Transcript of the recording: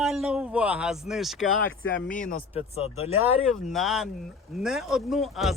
Увага! Знижка, акція мінус 500 долярів на не одну, а